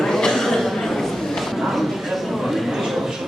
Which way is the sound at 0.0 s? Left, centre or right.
Centre.